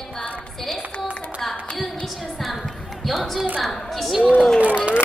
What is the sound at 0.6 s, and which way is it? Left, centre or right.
Speech, centre.